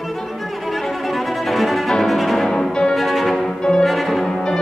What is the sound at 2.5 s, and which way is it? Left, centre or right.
Music, centre.